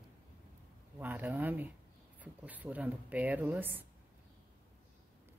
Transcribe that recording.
O arame, fui costurando pérolas.